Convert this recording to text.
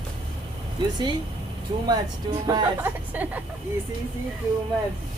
You see? Too much, too much. You see, too much.